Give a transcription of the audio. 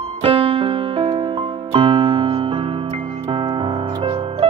(no speech)